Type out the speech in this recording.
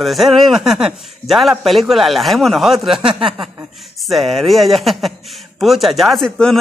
Atardecer, ya la película la hacemos nosotros. Sería ya. Pucha, ya si tú no.